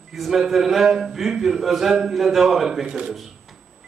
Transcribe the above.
Hizmetlerine büyük bir özen ile devam etmektedir.